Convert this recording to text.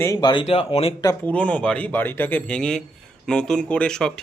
এই বাড়িটা অনেকটা পুরনো বাড়ি, বাড়িটাকে ভেঙে নতুন করে সব।